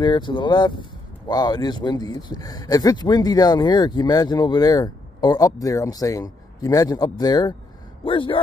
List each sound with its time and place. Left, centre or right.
0.0 s a man's voice: centre